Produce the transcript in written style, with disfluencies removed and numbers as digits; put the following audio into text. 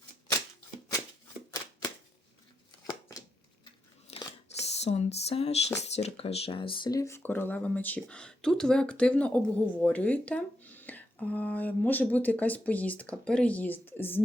Сонце, шестірка жезлів, королева мечів. Тут ви активно обговорюєте, може бути якась поїздка, переїзд,